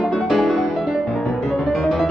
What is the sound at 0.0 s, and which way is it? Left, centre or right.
Music, centre.